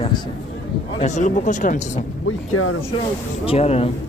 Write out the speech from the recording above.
Yaxshi. Yashil bu qo'chqor necha so'm? Bu 2,5. 2,5.